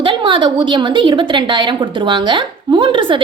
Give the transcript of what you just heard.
முதல் மாத ஊதியம் வந்து 22,000 கொடுத்துருவாங்க. 3%